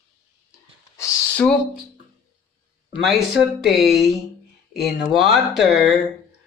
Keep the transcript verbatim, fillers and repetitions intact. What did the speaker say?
Soup my saute in water.